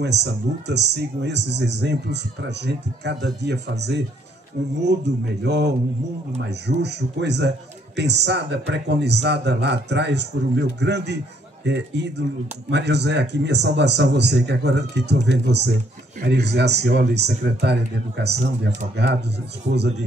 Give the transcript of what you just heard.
Essa luta, sigam esses exemplos para a gente cada dia fazer um mundo melhor, um mundo mais justo, coisa pensada, preconizada lá atrás por o meu grande ídolo, Maria José, aqui minha saudação a você, que agora que estou vendo você, Maria José Acioli, secretária de Educação de Afogados, esposa de